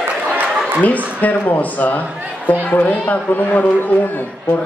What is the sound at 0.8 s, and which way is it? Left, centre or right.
A woman's voice, left.